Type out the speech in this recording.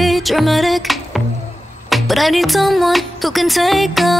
Dramatic, but I need someone who can take a